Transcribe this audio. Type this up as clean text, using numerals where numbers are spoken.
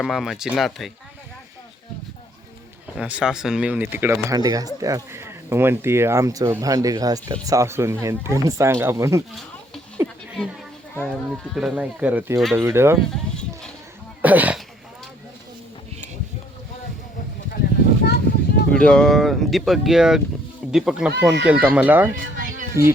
मामाची नात आहे. सासून मिळून तिकडं भांडे घासत्यात, म्हणती आमचं भांडे घासतात सासून हे ते सांगा म्हणून. मी तिकडं नाही करत एवढं व्हिडिओ. व्हिडिओ दीपकनं फोन केलता मला की.